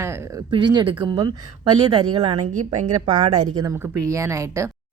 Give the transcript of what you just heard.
പിഴിഞ്ഞെടുക്കുമ്പം വലിയ തരികളാണെങ്കിൽ ഭയങ്കര പാടായിരിക്കും നമുക്ക് പിഴിയാനായിട്ട്.